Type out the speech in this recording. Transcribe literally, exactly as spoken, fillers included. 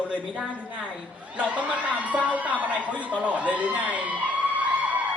เลยไม่ได้หรือไง เราต้องมาตามเฝ้าตามอะไรเขาอยู่ตลอดเลยหรือไง